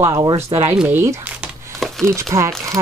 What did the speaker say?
Flowers that I made. Each pack